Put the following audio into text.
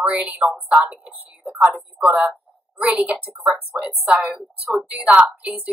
Really long-standing issue that kind of you've got to really get to grips with. So to do that, please do.